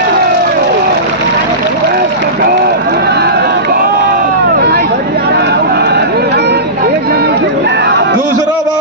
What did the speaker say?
दूसरा।